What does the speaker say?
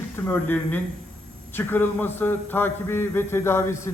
Tümörlerinin çıkarılması, takibi ve tedavisi.